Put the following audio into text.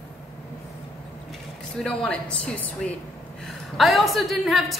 Because we don't want it too sweet. I also didn't have